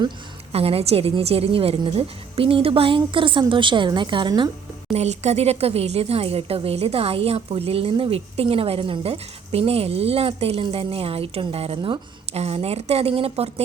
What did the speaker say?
അങ്ങനെ ചെരിഞ്ഞ് ചെരിഞ്ഞ് വരുന്നത്. പിന്നെ ഇത് ഭയങ്കര സന്തോഷമായിരുന്നേ. കാരണം നെൽക്കതിരൊക്കെ വലുതായി കേട്ടോ. വലുതായി ആ പുല്ലിൽ നിന്ന് വിട്ടിങ്ങനെ വരുന്നുണ്ട്. പിന്നെ എല്ലാത്തേലും തന്നെ ആയിട്ടുണ്ടായിരുന്നു. നേരത്തെ അതിങ്ങനെ പുറത്തേ.